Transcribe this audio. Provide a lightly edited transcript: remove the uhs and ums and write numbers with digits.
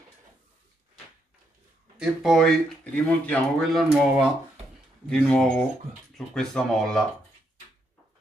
E poi rimontiamo quella nuova di nuovo su questa molla.